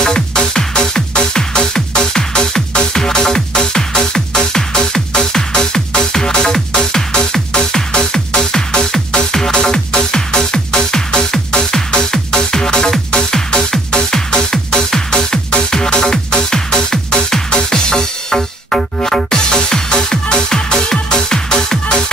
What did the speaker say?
(no speech)